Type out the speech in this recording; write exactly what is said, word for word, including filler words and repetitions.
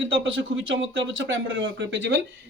কিন্তু আপনার খুবই চমৎকার হচ্ছে আপনার এমব্রয়ডারি ওয়ার্ক করে পেয়ে যাবেন।